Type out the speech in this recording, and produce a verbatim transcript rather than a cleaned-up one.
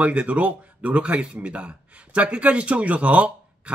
되도록 노력하겠습니다. 자, 끝까지 시청해주셔서.